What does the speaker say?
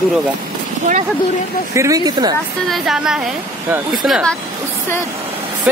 दूर होगा? थोड़ा सा दूर है बस। फिर भी कितना? रास्ते से जाना है। हाँ, कितना? बाद उससे।